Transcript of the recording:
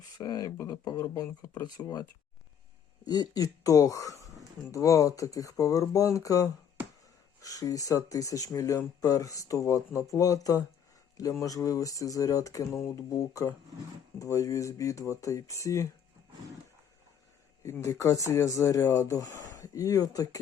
Все, і буде павербанка працювати. І итог. Два таких павербанка. 60 тисяч мА, 100 ваттна плата для можливості зарядки ноутбука. 2 USB, 2 Type-C. Індикація заряду. І отакий.